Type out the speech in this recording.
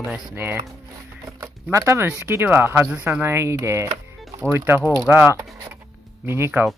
ないですね。まあ多分仕切りは外さないで置いた方がミニカーを。